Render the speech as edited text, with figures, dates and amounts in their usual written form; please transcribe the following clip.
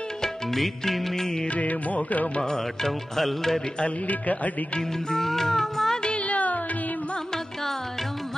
మితి మీరే మొగమాటం అల్లరి అల్లిక అడిగింది. మదిలోని మమకారం.